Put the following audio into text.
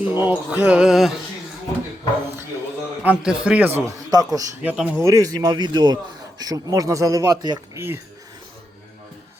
Антифризу також я там говорив, знімав відео, що можна заливати як і.